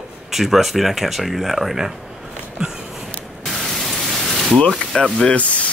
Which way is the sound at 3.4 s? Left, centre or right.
Centre.